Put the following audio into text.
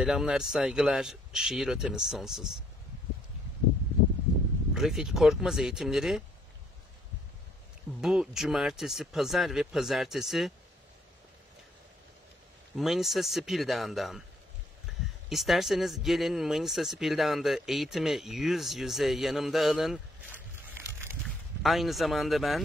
Selamlar, saygılar, şiir ötemiz sonsuz. Refik Korkmaz eğitimleri bu cumartesi, pazar ve pazartesi Manisa Spil Dağı'ndan. İsterseniz gelin Manisa Spil Dağı'nda eğitimi yüz yüze yanımda alın. Aynı zamanda ben